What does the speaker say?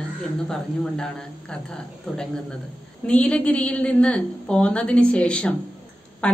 എന്ന് പറഞ്ഞുകൊണ്ടാണ് കഥ തുടങ്ങുന്നത്. നീലഗിരിയിൽ നിന്ന് പോന്നതിന് ശേഷം.